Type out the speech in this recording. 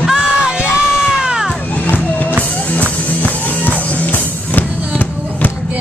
Oh yeah!